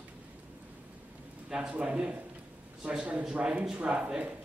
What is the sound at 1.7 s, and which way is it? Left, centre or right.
A man's voice, right.